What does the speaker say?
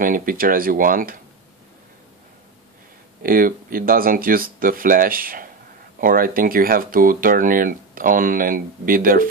Many pictures as you want. It doesn't use the flash, or I think you have to turn it on and be there.